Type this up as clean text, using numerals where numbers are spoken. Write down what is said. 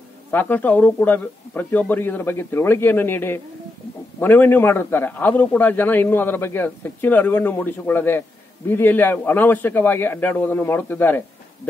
ಸಾಕಷ್ಟು ಅವರು ಕೂಡ ಪ್ರತಿಯೊಬ್ಬರಿಗೂ ಇದರ ಬಗ್ಗೆ ತಿಳುವಳಿಕೆಯನ್ನು ನೀಡಿ ಮನವಿಯನ್ನು ಮಾಡಿರ್ತಾರೆ. ಆದರೂ ಕೂಡ ಜನ ಇನ್ನೂ ಅದರ ಬಗ್ಗೆ ಹೆಚ್ಚಿನ ಅರಿವನ್ನು ಮೂಡಿಸಿಕೊಳ್ಳದೆ ಬೀದಿಯಲ್ಲಿ ಅನಾವಶ್ಯಕವಾಗಿ ಅಡ್ಡಾಡುವುದನ್ನು ಮಾಡುತ್ತಿದ್ದಾರೆ.